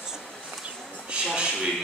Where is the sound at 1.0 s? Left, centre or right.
Right.